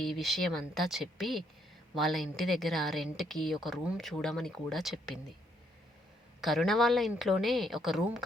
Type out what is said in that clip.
విషయం అంతా చెప్పి వాళ్ళ ఇంటి దగ్గర రెంట్కి ఒక రూమ్ చూడమని కూడా చెప్పింది. కరుణ వాళ్ళ ఇంట్లోనే ఒక రూమ్.